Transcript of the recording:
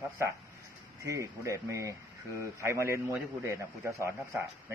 ทักษะ ที่ครูเดชมีคือใครมาเรียนมวยที่ครูเดชนะครูจะสอนทักษะใน